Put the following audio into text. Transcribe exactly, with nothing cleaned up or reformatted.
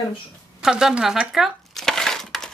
قدمها هكا.